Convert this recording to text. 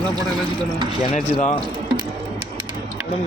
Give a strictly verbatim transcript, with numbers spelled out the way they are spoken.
Energy தான்.